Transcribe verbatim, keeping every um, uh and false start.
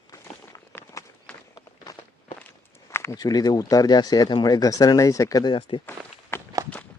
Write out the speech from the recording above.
Actually ते उतार जास्त आहे, त्यामुळे घसरण्याची शक्यता जास्त आहे.